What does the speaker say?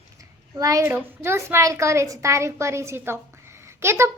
વાયડો જો સ્માઈલ કરે છે, તારીફ કરી છે તો કે તો.